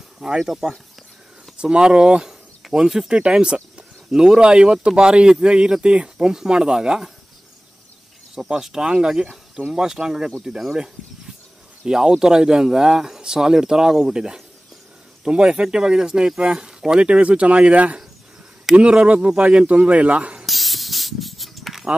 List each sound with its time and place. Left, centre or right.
0.4 s speech: centre
1.6 s speech: right
3.1 s speech: right
4.1 s speech: centre
6.2 s speech: centre
8.4 s speech: centre; by 17.9 s right
19.0 s speech: right
20.4 s spray: centre